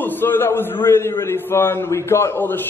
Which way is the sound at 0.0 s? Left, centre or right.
Left.